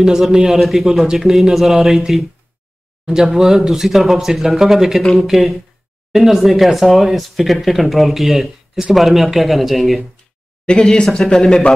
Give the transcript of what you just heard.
नज़र नहीं आ रही थी, कोई लॉजिक नहीं नज़र आ रही थी। जब दूसरी तरफ आप श्रीलंका का देखें तो उनके स्पिनर्स ने कैसा इस विकेट पे कंट्रोल किया है, इसके बारे में आप क्या कहना चाहेंगे? देखिए जी, सबसे पहले मैं बात